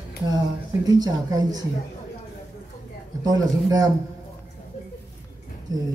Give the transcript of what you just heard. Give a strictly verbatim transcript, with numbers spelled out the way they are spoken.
À, xin kính chào các anh chị. Tôi là Dũng Đen. Thì